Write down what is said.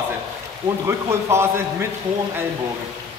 Und Rückholphase mit hohem Ellenbogen.